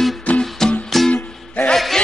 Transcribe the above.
(no speech)